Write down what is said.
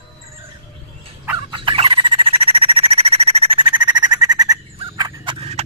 (no speech)